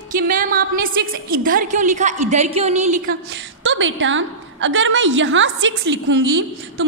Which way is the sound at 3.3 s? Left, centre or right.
Right.